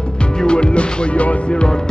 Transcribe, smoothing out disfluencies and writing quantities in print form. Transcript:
You will look for yours here on.